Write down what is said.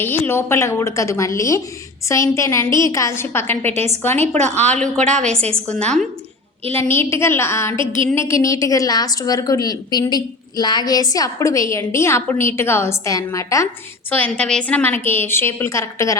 లోపల ఉడకదు మళ్ళీ. సో ఇంతేనండి, కాల్చి పక్కన పెట్టేసుకొని ఇప్పుడు ఆలు కూడా వేసేసుకుందాం. ఇలా నీట్గా అంటే గిన్నెకి నీట్గా లాస్ట్ వరకు పిండి లాగేసి అప్పుడు వేయండి, అప్పుడు నీట్గా వస్తాయి అన్నమాట. సో ఎంత వేసినా మనకి షేపులు కరెక్ట్గా.